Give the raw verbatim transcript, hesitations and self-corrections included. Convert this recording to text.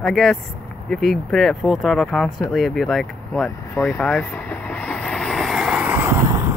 I guess if you put it at full throttle constantly, it'd be like, what, forty-five?